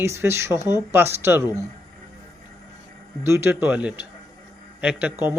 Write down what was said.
Space সহ 5টা room, 2টা টয়লেট, একটা কমন।